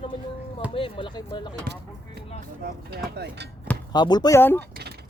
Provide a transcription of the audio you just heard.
Naman yung mamaya, malaki, malaki. Tapos na yata eh. Habol pa yan.